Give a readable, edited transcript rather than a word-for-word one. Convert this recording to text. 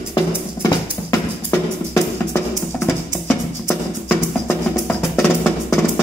(no speech)